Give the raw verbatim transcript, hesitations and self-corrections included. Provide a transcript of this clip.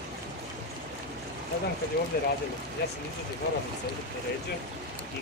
Taj dan kad je ovde radilo, ja sam izvadio varalice ovde poređao.